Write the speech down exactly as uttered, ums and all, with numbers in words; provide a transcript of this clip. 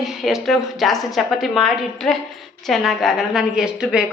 ಎಷ್ಟು ಜಾಸ್ತಿ ಚಪಾತಿ ಮಾಡಿಟ್ಟರೆ ಚೆನ್ನಾಗಾಗಲ್ಲ. ನನಗೆ ಎಷ್ಟು ಬೇಕು.